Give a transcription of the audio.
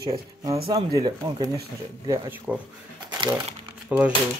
Часть. Но на самом деле он, конечно же, для очков. Я положил.